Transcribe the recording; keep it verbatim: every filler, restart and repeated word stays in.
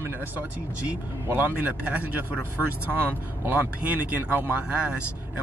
In the S R T Jeep while I'm in the passenger for the first time, while I'm panicking out my ass. And